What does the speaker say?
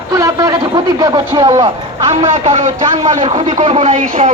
তুলে আপনার কাছে প্রতিজ্ঞা করছি আল্লাহ, আমরা কারো জানমালের ক্ষতি করবো না ইনশাআল্লাহ।